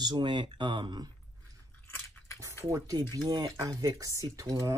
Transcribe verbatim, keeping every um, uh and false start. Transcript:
Bezwen um, fwote byen avèk sitwon.